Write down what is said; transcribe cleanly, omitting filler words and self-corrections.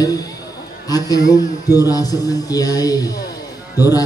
Akeh wong do ora seneng kiai, do ora.